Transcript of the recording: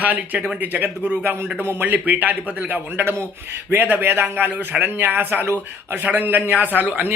ఇచ్చేటువంటి జగద్గురువుగా ఉండడము, మళ్ళీ పీఠాధిపతులుగా ఉండడము, వేద వేదాంగాలు, షడంన్యాసాలు, షడంగన్యాసాలు అన్ని.